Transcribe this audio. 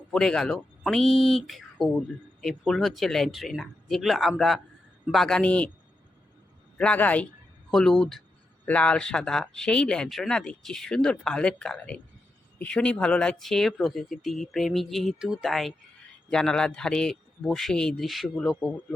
পড়ে গেল। অনেক ফুল, এই ফুল হচ্ছে ল্যান্টেনা, যেগুলো আমরা বাগানে লাগাই, হলুদ, লাল, সাদা, সেই ল্যান্টেনা দেখছি সুন্দর ভায়োলেট কালারের, ভীষণই ভালো লাগছে। প্রকৃতি প্রেমী যেহেতু, তাই জানালার ধারে বসে এই দৃশ্যগুলো।